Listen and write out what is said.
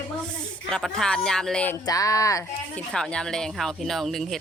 รับประทานยามแลงจ้า กินข้าวยามแลงเฮาพี่น้อง นึ่งเห็ด